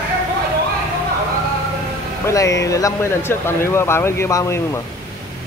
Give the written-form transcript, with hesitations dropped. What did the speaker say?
Bên này 50 lần trước, toàn mới bán bên kia 30 mà.